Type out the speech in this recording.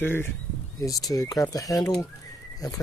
Do is to grab the handle and press.